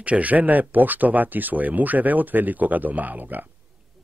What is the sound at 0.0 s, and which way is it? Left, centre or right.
Speech, right.